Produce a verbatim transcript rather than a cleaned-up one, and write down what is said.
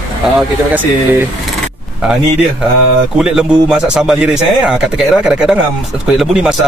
Ah, okey, terima kasih. Ah, ni dia uh, kulit lembu masak sambal hiris eh. Ah, kata Kak Era kadang-kadang um, kulit lembu ni masak.